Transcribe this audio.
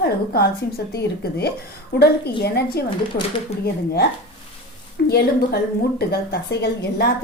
அளவு கால்சியம் சத்து இருக்குது. உடலுக்கு எனர்ஜி வந்து கொடுக்கக்கூடியதுங்க. எலும்புகள், மூட்டுகள், தசைகள் எல்லாத்தையும்.